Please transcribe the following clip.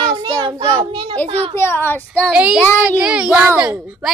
Thumbs up. If you put our thumbs down, you wrong.